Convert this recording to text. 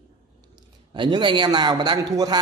Đấy, những anh em nào mà đang thua tha.